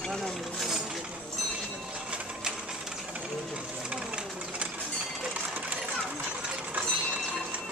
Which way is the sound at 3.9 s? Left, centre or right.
Right.